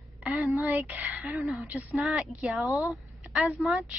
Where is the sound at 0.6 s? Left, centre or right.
Right.